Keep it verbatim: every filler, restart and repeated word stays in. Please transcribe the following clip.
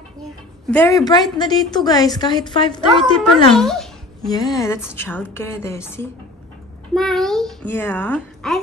Very bright na dito, guys. Kahit five thirty pa lang. Yeah, that's childcare there, see? Mommy. Yeah. I